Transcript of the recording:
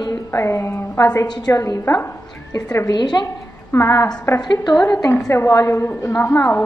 O azeite de oliva extra virgem, mas para fritura tem que ser o óleo normal,